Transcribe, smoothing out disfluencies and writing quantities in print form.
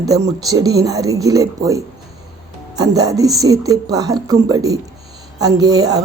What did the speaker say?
அந்த முட்செடியின் அருகிலே போய் அந்த அதிசயத்தை பார்க்கும்படி அங்கே.